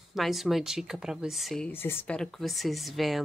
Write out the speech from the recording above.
Mais uma dica para vocês, espero que vocês vendam.